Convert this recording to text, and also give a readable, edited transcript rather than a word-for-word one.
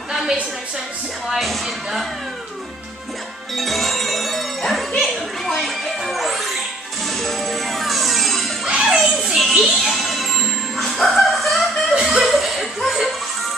That makes no sense why I did that. Don't get the point. Where is he?